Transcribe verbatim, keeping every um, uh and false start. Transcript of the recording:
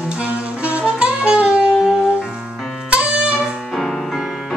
(no speech)